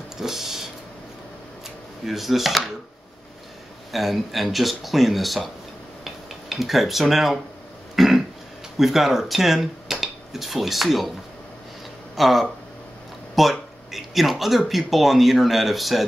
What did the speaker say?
Use this here and just clean this up. Okay, so now we've got our tin. It's fully sealed. But, you know, other people on the internet have said